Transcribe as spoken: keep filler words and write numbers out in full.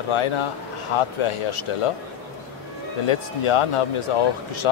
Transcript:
Reiner Hardwarehersteller. In den letzten Jahren haben wir es auch geschafft,